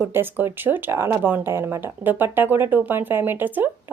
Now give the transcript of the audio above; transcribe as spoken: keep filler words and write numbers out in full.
కుట్టేసుకోవచ్చు, చాలా బాగుంటాయి అనమాట. దుపట్టా కూడా two point five metres.